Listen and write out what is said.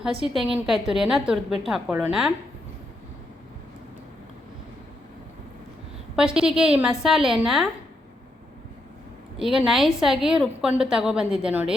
ಹಸಿ ತೆಂಗಿನಕಾಯಿ ತುರಿಯನ್ನು ತುರಿದ್ಬಿಟ್ಟು ಹಾಕ್ಕೊಳ್ಳೋಣ. ಫಸ್ಟಿಗೆ ಈ ಮಸಾಲೆಯನ್ನು ಈಗ ನೈಸಾಗಿ ರುಬ್ಕೊಂಡು ತಗೊಬಂದಿದ್ದೆ ನೋಡಿ.